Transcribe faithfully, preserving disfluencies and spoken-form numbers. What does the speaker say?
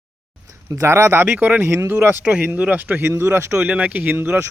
যারা দাবি করেন হিন্দু রাষ্ট্র, হিন্দু রাষ্ট্র, হিন্দু রাষ্ট্র হইলে নাকি হিন্দুরা।